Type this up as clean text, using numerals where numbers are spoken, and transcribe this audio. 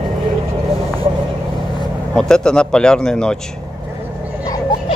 Вот это на полярной ночи.